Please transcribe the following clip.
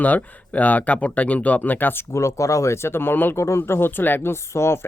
আপনার কাপড়টা কিন্তু আপনার কাজগুলো করা হয়েছে। তো মলমল কটনটা হচ্ছিল একদম সফট।